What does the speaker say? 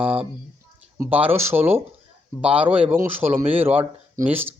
12 16, 12 এবং 16 মিলি rod mix.